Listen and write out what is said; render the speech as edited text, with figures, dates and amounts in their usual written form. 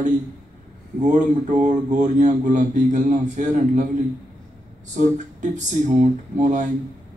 گول مٹول، گوریاں گلابی گلھاں، fair and lovely, سرخ ٹپسی ہونٹھ، ملائم۔